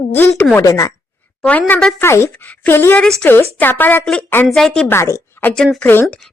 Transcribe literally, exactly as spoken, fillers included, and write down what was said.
Guilt মোডে নয়। Point number five, ফেলিয়ারের stress চাপা রাখলে অ্যাংজাইটি বাড়ে। একজন ফ্রেন্ড।